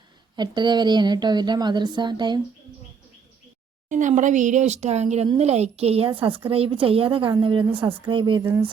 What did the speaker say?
8:30 വരെയാണ് കേട്ടോ ഇവരുടെ മദ്രസ ടൈം. നമ്മുടെ വീഡിയോ ഇഷ്ടമായെങ്കിൽ ഒന്ന് ലൈക്ക് ചെയ്യുക. സബ്സ്ക്രൈബ് ചെയ്യാതെ കാണുന്നവരൊന്ന് സബ്സ്ക്രൈബ് ചെയ്തൊന്ന്.